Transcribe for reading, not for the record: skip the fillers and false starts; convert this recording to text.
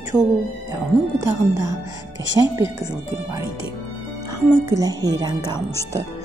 Kolu və onun budağında qəşəng bir qızılgül var idi. Hamı gülə heyran qalmışdı.